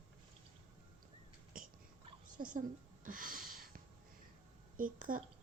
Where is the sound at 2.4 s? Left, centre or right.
Right.